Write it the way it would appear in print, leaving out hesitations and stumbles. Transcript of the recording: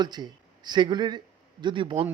চলছে, সেগুলির যদি বন্ধ।